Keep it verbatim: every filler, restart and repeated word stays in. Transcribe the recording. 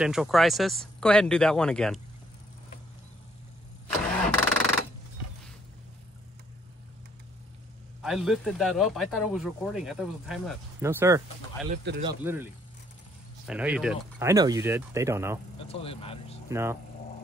Existential crisis. Go ahead and do that one again. I lifted that up. I thought it was recording. I thought it was a time lapse. No, sir. No, I lifted it up, literally. I know you did. Know. I know you did. They don't know. That's all that matters. No.